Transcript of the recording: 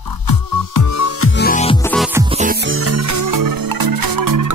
(no speech)